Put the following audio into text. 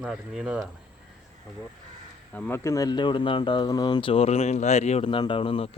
നടന്നിരുന്നതാണ്. അപ്പോൾ നമുക്ക് നെല്ല് എവിടുന്നാണ് ഉണ്ടാകുന്നതും ചോറിനുള്ള അരി എവിടുന്നാണ് ഉണ്ടാകണമെന്നൊക്കെ.